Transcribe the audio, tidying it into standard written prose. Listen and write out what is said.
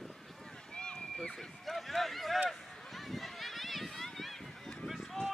Pussy.